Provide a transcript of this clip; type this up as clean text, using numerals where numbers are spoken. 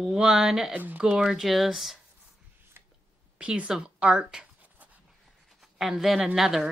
One gorgeous piece of art and then another.